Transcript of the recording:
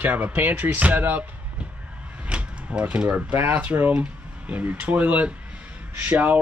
Have a pantry set up. Walk into our bathroom. You have your toilet, shower.